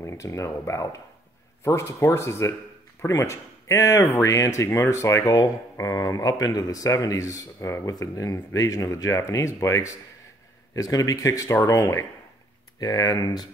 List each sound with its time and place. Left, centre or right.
0.0 s speech: left
12.8 s speech: left